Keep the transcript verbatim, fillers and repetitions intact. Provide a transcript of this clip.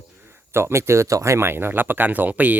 เจาะไม่เจอเจาะให้ใหม่เนาะรับประกัน สอง ปี